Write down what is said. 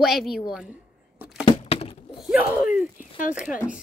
Whatever you want. No! That was close.